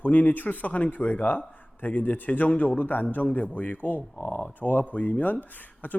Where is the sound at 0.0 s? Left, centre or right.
Left.